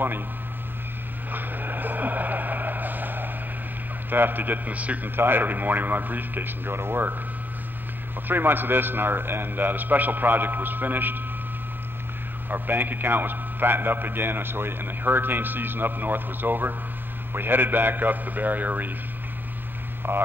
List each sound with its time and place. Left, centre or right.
1.3 s vehicle: right
4.1 s a man's voice: right
5.1 s a man's voice: right
8.3 s a man's voice: right
12.4 s a man's voice: right
20.0 s speech: right